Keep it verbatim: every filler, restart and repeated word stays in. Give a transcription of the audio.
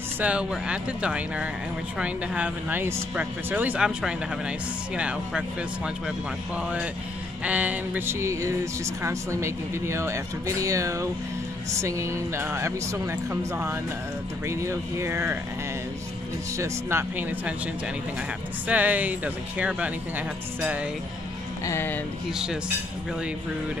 So we're at the diner and we're trying to have a nice breakfast, or at least I'm trying to have a nice, you know, breakfast, lunch, whatever you wanna call it. And Richie is just constantly making video after video, singing uh, every song that comes on uh, the radio here, and it's just not paying attention to anything I have to say, doesn't care about anything I have to say, and he's just really rude.